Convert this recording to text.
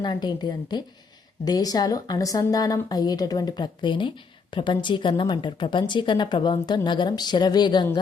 అంటే ఏంటి అంటే దేశాలు అనుసంధానం అయ్యేటటువంటి ప్రక్రియనే ప్రపంచీకరణం అంటారు. ప్రపంచీకరణ ప్రభావంతో నగరం శరవేగంగా.